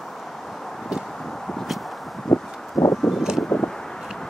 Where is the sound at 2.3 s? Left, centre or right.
Left.